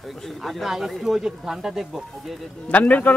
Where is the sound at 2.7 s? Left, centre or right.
Left.